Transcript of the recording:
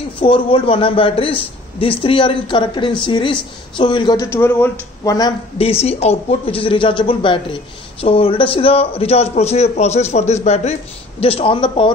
4 volt 1 amp batteries. These three are connected in series, so we will get a 12 volt 1 amp DC output, which is a rechargeable battery. So let us see the recharge process for this battery. Just on the power.